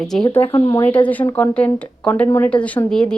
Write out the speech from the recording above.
যেহেতু এখন monetization content monetization দিয়ে।